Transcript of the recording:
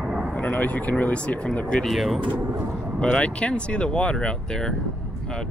I don't know if you can really see it from the video, but I can see the water out there.